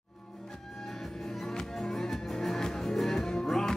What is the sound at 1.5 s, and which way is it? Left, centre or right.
Music, centre.